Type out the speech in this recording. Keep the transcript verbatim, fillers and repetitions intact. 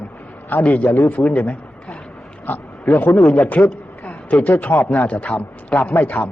อดีตอย่าลื้อฟื้นได้ไหม ค่ะ เรื่องคนอื่นอย่าคิด ที่จะชอบน่าจะทำกลับไม่ทำ